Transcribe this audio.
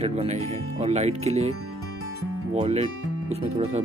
बनाई है। और लाइट के लिए वॉलेट, उसमें थोड़ा सा।